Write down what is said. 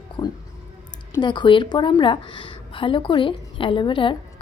দেখো, এরপর আমরা ভালো করে অ্যালোভেরার।